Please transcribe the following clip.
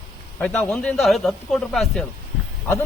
ಆಯ್ತಾ? 1ರಿಂದ 10 ಕೋಟಿ ರೂಪಾಯಿ ಆಸ್ತಿ ಅದು. ಅದನ್ನ.